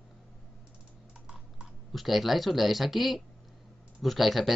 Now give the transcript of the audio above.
Buscáis la ISO, le dais aquí, buscáis el